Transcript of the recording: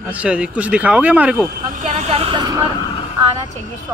अच्छा जी, कुछ दिखाओगे हमारे को? हम कहना चाह रहे कस्टमर आना चाहिए।